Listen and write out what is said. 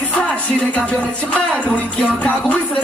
시대가 변했지만 우리 기억하고 있어.